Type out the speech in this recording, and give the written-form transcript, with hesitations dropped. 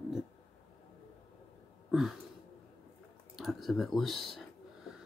That's a bit loose.